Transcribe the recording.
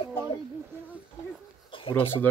Burası da.